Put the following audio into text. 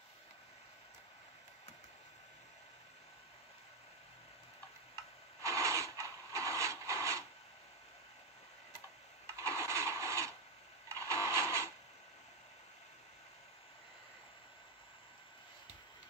(no speech)